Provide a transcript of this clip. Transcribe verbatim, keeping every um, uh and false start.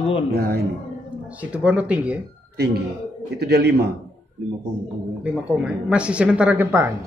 Nah ini. Situbondo tinggi ya? Tinggi. Itu dia lima. lima koma. lima koma. Masih sementara gempa.